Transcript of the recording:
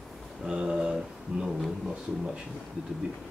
No, not so much, little bit.